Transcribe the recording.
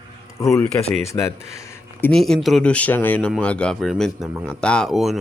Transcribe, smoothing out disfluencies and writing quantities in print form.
Rule kasi is that ini-introduce siya ngayon ng mga government, ng mga tao, ng